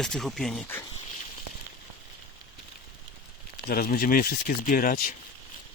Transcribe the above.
Jest tych opieniek. Zaraz będziemy je wszystkie zbierać.